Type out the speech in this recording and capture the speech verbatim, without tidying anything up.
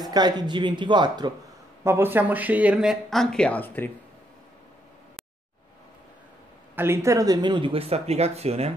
Sky T G ventiquattro, ma possiamo sceglierne anche altri. All'interno del menu di questa applicazione.